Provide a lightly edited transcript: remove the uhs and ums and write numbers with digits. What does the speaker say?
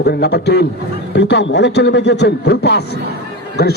ওখানে নাম্বার 10 প্রীতম অনেকটা নেমে গিয়েছেন, ভুল পাস ওখানে।